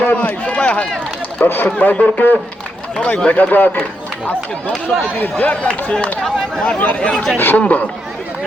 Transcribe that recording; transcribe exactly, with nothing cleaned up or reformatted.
সবাই দর্শক ভাইদেরকে। সবাই দেখা যাক। আজকে দর্শককে তিনি দেখাচ্ছে মাঠের সুন্দর।